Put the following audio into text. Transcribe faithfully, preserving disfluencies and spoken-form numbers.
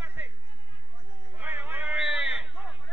Bueno, bueno, bueno.